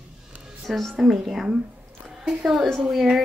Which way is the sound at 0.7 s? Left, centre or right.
Centre.